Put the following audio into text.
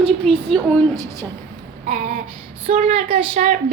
PC oyunu çıkacak. Sonra arkadaşlar.